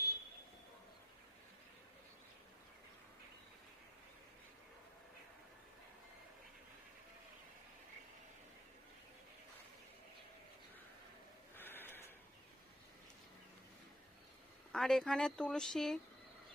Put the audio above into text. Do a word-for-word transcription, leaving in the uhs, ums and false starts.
আর এখানে তুলসী।